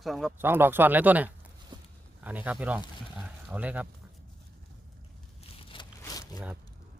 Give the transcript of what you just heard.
สองครับ สองดอกซ้อนเลยตัวเนี่ย อันนี้ครับพี่น้องเอาเลยครับ นี่ครับ